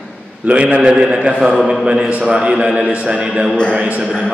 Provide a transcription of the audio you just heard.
Lu'ina alladziina kafaru min bani Israila ala lisani Dawud wa Isa bin.